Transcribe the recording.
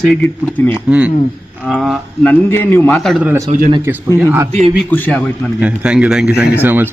Side ಇಟ್ಬಿಡ್ತೀನಿ. ನನ್ಗೆ ನೀವು ಮಾತಾಡಿದ್ರಲ್ಲ Soujanya case ಬಗ್ಗೆ, ಅದು ಹೆವಿ ಖುಷಿ ಆಗೋಯ್ತು ನನಗೆ. Thank you, thank you, thank you so much.